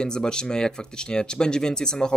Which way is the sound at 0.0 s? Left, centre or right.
Left.